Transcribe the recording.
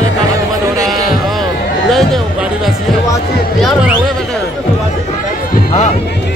का आगमन हो रहा है। और नहीं, गाड़ी वैसी है। हाँ।